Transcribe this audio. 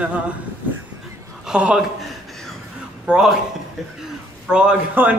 Hog, frog, frog.